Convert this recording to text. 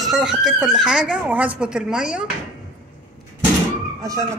وحطيت كل حاجة وهظبط المية عشان.